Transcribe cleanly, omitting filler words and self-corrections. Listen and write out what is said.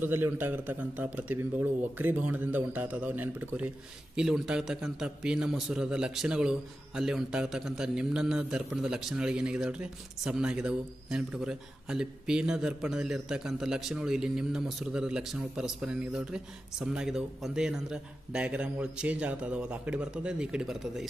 ಮಸೂರದಲ್ಲಿ ಉಂಟಾಗಿರ್ತಕ್ಕಂಥ ಪ್ರತಿಬಿಂಬಗಳು ವಕ್ರೀಭವನದಿಂದ ಉಂಟಾಗ್ತದಾವ, ನೆನ್ಪಿಟ್ಕೋರಿ. ಇಲ್ಲಿ ಉಂಟಾಗ್ತಕ್ಕಂಥ ಪೀನ ಮಸೂರದ ಲಕ್ಷಣಗಳು ಅಲ್ಲಿ ಉಂಟಾಗ್ತಕ್ಕಂಥ ನಿಮ್ನನ ದರ್ಪಣದ ಲಕ್ಷಣಗಳಿಗೆ ಏನಾಗಿದಾವಲ್ರಿ, ಸಮನಾಗಿದಾವು, ನೆನ್ಪಿಟ್ಕೋರಿ. ಅಲ್ಲಿ ಪೀನ ದರ್ಪಣದಲ್ಲಿ ಇರ್ತಕ್ಕಂಥ ಲಕ್ಷಣಗಳು ಇಲ್ಲಿ ನಿಮ್ನ ಮಸೂರದ ಲಕ್ಷಣಗಳು ಪರಸ್ಪರ ಏನಾಗಿದಾವಲ್ರಿ, ಸಮನಾಗಿದಾವು. ಒಂದೇ ಏನಂದ್ರೆ ಡಯಾಗ್ರಾಮ್ಗಳು ಚೇಂಜ್ ಆಗ್ತದಾವ, ಅದು ಆ ಕಡೆ ಬರ್ತದೆ, ಅದು ಈ ಕಡೆ ಬರ್ತದೆ.